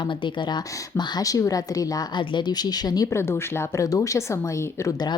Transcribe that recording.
मध्ये करा. महाशिवरात्रीला आदल्या दिवशी शनी प्रदोषला प्रदोष समयी रुद्रा.